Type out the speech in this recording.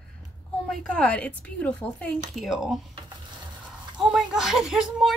Oh my god, it's beautiful. Thank you. Oh my god, there's more.